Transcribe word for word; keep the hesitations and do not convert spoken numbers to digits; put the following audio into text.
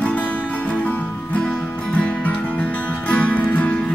(no speech)